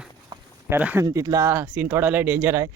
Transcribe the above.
कारण तिथला सीन थोडा लय डेंजर आहे.